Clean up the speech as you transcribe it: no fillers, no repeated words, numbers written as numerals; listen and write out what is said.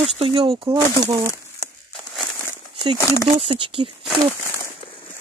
Что я укладывала, всякие досочки, все.